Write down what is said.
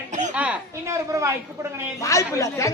இன்னொரு முறை வாய்ப்பு கொடுங்க. வாய்ப்பு இல்ல.